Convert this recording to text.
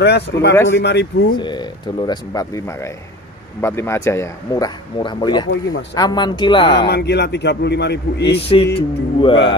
Dolores 45.000. Dolores 45 kayak. 45 aja ya, murah, murah meriah. Apa iki, Mas? Aman kilat. Aman kilat 35.000 isi 2.